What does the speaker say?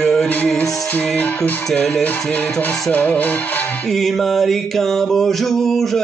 Je dis que tel était ton sort. Il m'a dit qu'un beau jour je